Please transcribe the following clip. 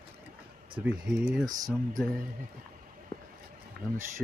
To be here someday. And the